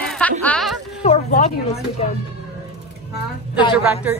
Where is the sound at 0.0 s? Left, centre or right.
Centre.